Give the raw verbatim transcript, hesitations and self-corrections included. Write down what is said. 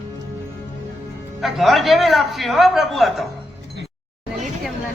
આ ઘર જેવી લાપસી હો પ્રભુ આ તો. નિત્યમના.